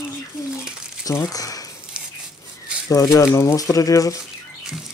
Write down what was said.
Так. Да, реально он остро режет.